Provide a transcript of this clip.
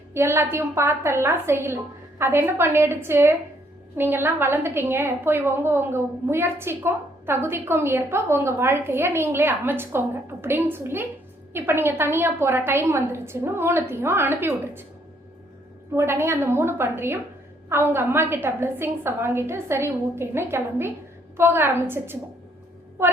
எல்லாத்தையும் பார்த்தெல்லாம் செய்யல. அது என்ன பண்ணிடுச்சு, நீங்கள்லாம் வளர்ந்துட்டீங்க, போய் உங்கள் உங்கள் முயற்சிக்கும் தகுதிக்கும் ஏற்ப உங்கள் வாழ்க்கையை நீங்களே அமைச்சுக்கோங்க அப்படின்னு சொல்லி இப்போ நீங்கள் தனியாக போகிற டைம் வந்துருச்சுன்னு மூணுத்தையும் அனுப்பி விட்டுருச்சு. உடனே அந்த மூணு பன்றியும் அவங்க அம்மா கிட்ட பிளெஸ்ஸிங்ஸை வாங்கிட்டு சரி ஓகேன்னு கிளம்பி போக ஆரம்பிச்சிருச்சுங்க. ஒரு